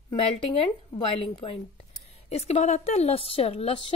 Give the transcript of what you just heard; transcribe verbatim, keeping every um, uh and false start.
Melting and boiling point. इसके बाद आता है लस्चर। लस्चर।